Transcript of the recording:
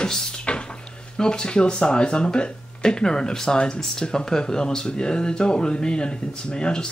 Just no particular size. I'm a bit ignorant of sizes, if I'm perfectly honest with you. They don't really mean anything to me. I just